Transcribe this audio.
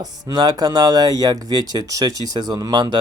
Na kanale, jak wiecie, trzeci sezon Manda.